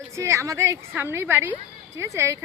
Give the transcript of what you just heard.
বলছি আমাদের এই সামনেই বাড়ি, ঠিক আছে?